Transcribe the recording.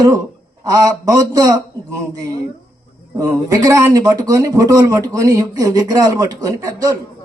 ఆ బౌద్ధ విగ్రహాన్ని పట్టుకొని, ఫోటోలు పట్టుకొని, విగ్రహాలు పట్టుకొని పెద్దోళ్ళు.